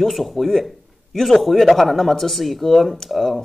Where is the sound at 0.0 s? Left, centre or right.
Centre.